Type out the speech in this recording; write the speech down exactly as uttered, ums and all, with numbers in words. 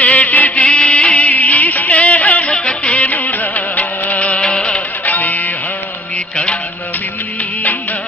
ఈ స్నేహమొకటేనురా, స్నేహాని కన్న మిన్న.